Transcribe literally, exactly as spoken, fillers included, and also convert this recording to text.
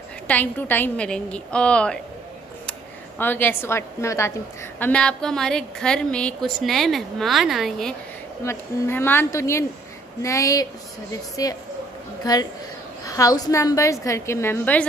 Time to time मिलेंगी। और और गेस what, मैं बताती हूँ। अब मैं आपको हमारे घर में कुछ नए मेहमान आए हैं, मेहमान तो नहीं है, नए सदस्य, घर हाउस मेंबर्स, घर के मेंबर्स।